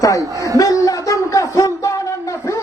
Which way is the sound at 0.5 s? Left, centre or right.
Left.